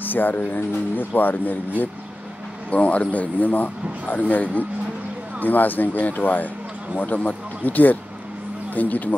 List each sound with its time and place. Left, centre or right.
0.0 s speech: left
2.7 s speech: left